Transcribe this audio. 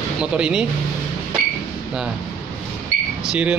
Motor ini, nah, siren.